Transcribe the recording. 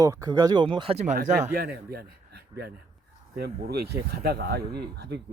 그거 가지고 뭐 하지 말자. 아, 그래, 미안해요, 미안해. 아, 미안해. 그냥 모르고 이렇게 가다가 여기 하도.